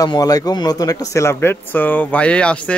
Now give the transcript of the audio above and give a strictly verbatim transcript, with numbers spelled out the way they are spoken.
আসসালামু আলাইকুম, নতুন একটা sell update. So ভাই আসছে।